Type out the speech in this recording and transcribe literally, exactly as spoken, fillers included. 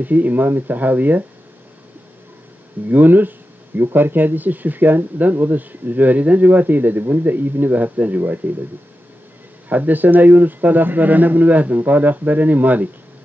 İmam-ı Tahaviye Yunus yukarıki hadisi Süfyan'dan, o da Zühri'den rivayet eyledi. Bunu da İbn-i Vehb'den rivayet eyledi. Haddesena Yunus kâle akberena İbn-i Vehb'in kâle akbereni Malik.